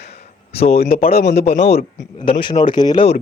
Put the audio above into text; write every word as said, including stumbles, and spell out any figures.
So இந்த படம் வந்து பார்த்தீங்கன்னா ஒரு தனுஷனோட கெரியரில் ஒரு.